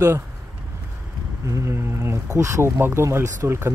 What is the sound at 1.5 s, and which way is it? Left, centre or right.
Speech, right.